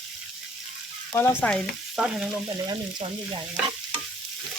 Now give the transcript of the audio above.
พอเราใส่ซอสหอยนางรมไปแล้ว1ช้อนใหญ่ๆนะ